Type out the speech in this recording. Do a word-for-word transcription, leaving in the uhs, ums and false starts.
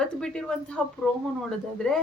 ಇವತ್ತು ಬಿಟ್ಟಿರುವಂತಹ ಪ್ರೋಮೋ ನೋಡೋದಾದ್ರೆ.